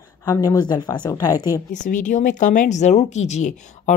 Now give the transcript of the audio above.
हमने मुज़दलिफ़ा से उठाए थे। इस वीडियो में कमेंट ज़रूर कीजिए और।